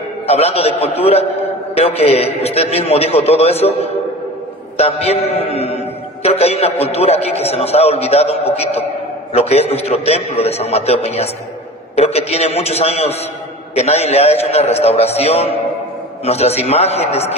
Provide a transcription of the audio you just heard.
Hablando de cultura, creo que usted mismo dijo todo eso. También creo que hay una cultura aquí que se nos ha olvidado un poquito, lo que es nuestro templo de San Mateo Peñasco. Creo que tiene muchos años que nadie le ha hecho una restauración. Nuestras imágenes que